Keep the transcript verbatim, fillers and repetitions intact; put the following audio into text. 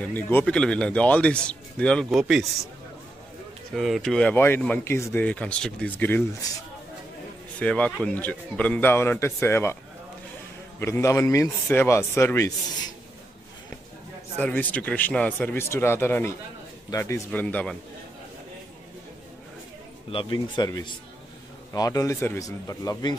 అన్ని గోపికలు వీళ్ళ. All these they are gopis. So to avoid monkeys they construct these grills. Seva Kunj. Brindavan అంటే సేవ. Brindavan means seva, service. Service to Krishna, service to Radharani. That is Vrindavan. Loving service. Not only service but loving.